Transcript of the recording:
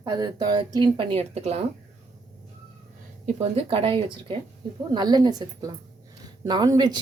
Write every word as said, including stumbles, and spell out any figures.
அது த க்ளீன் பண்ணி எடுத்துக்கலாம். இப்போ வந்து கடாய் வச்சுருக்கேன். இப்போது நல்லெண்ணெய் சேர்த்துக்கலாம். நான்வெஜ்.